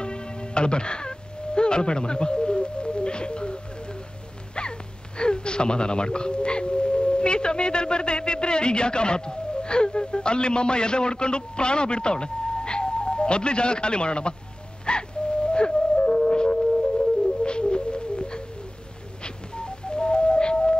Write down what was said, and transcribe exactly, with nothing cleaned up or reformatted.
ಅಳ್ಬೇಡ, ಅಳ್ಬೇಡ ಮನೆ ಬಾ, ಸಮಾಧಾನ ಮಾಡ್ಕೊ. ನೀ ಸಮಯದಲ್ಲಿ ಬರ್ದೇ ಇದ್ದಿದ್ರೆ. ಈಗ ಯಾಕ ಮಾತು? ಅಲ್ಲಿ ಮಮ್ಮ ಎದೆ ಹೊಡ್ಕೊಂಡು ಪ್ರಾಣ ಬಿಡ್ತಾವಳೆ. ಮೊದ್ಲೇ ಜಾಗ ಖಾಲಿ ಮಾಡೋಣ ಬಾ.